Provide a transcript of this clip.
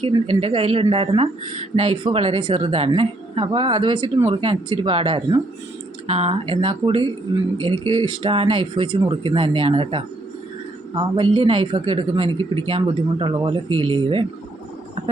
എന്റെ കയ്യിലുണ്ടായിരുന്ന നൈഫ് വളരെ ചെറുതാണ്. അപ്പോൾ അത് വെച്ചിട്ട് മുറിക്കാൻ ഇച്ചിരി പാടായിരുന്നു. എന്നാൽ കൂടി എനിക്ക് ഇഷ്ടം ആ നൈഫ് വെച്ച് മുറിക്കുന്നത് തന്നെയാണ് കേട്ടോ. വലിയ നൈഫൊക്കെ എടുക്കുമ്പോൾ എനിക്ക് പിടിക്കാൻ ബുദ്ധിമുട്ടുള്ള പോലെ ഫീൽ ചെയ്യുവേ. അപ്പോൾ.